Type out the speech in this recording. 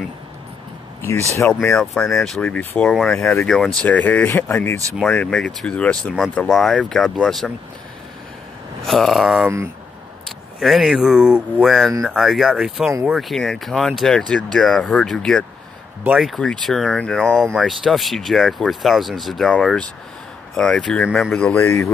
He's helped me out financially before when I had to go and say, hey, I need some money to make it through the rest of the month alive. God bless him. Anywho, when I got a phone working and contacted her to get bike returned and all my stuff she jacked worth thousands of dollars. If you remember the lady who